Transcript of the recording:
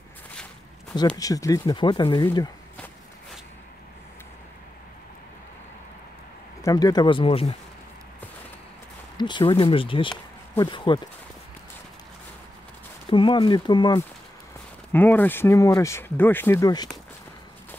Запечатлить на фото, на видео. Там где-то возможно. Ну, сегодня мы здесь. Вот вход. Туман, не туман. Морось, не морось. Дождь, не дождь.